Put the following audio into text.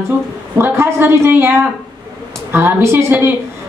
र खास गरी चाहिँ यहाँ विशेष गरी।